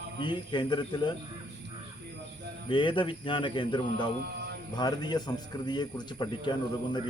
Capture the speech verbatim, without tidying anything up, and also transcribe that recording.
ഈ കേന്ദ്രത്തിൽ വേദവിജ്ഞാന കേന്ദ്രമുണ്ടാവും. ഭാരതീയ സംസ്കൃതിയെക്കുറിച്ച് പഠിക്കാൻ ഉതകുന്ന.